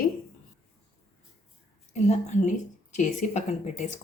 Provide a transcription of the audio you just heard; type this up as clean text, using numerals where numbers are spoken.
ఇలా అన్నీ చేసి పక్కన పెట్టేసుకో.